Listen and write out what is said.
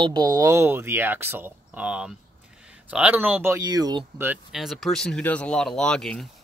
Below the axle. So I don't know about you, but as a person who does a lot of logging,